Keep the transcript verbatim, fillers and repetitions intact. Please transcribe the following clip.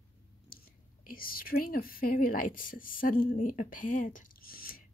A string of fairy lights suddenly appeared.